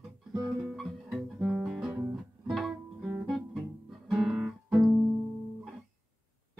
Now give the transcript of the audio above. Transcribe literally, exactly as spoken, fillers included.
(no speech)